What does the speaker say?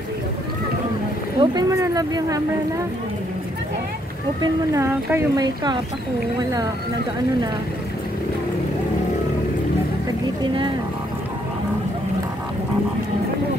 Open mo na, love, yung umbrella. Open mo na. Kayo may cup. Ako wala. Nag-ano na. Tagiti na.